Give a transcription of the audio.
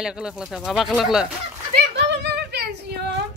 Hele kılıklı baba kılıklı. Ben babama mı benziyorum?